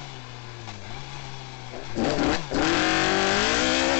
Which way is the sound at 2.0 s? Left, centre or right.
Left.